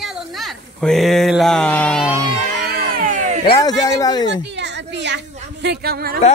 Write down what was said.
Juela. Gracias, Gladys. Tía, camarón.